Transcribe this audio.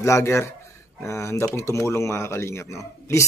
Vlogger na handa pong tumulong, mga kalingap, no? Please.